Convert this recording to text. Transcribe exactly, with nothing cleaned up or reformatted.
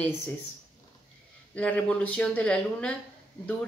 Meses. La revolución de la Luna dura.